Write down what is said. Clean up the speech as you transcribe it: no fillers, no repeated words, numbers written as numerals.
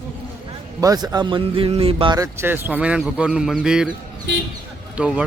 બસ આ મંદિરની બહાર જ છે સ્વામિનારાયણ ભગવાનનું મંદિર. તો.